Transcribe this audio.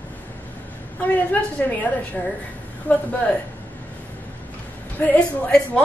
I mean, as much as any other shirt. How about the butt? But it's long.